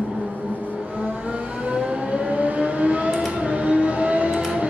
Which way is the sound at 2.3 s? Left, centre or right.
Right.